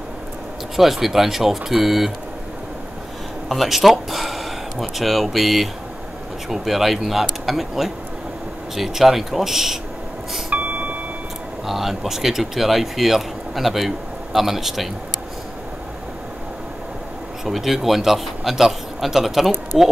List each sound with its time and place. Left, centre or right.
0.7 s speech: centre
3.4 s speech: centre
10.5 s a sound: right
11.6 s speech: centre
17.5 s speech: centre